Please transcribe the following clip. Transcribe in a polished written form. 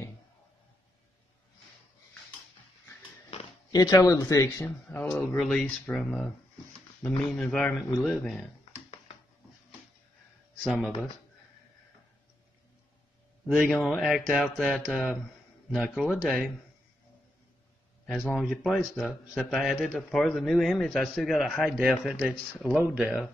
It's our little fiction, our little release from the mean environment we live in. Some of us. They're going to act out that knuckle a day, as long as you play stuff. Except I added a part of the new image. I still got a high def, it's low def.